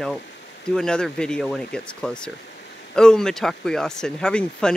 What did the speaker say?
Do another video when it gets closer. Oh, Mitakuye Oyasin, having fun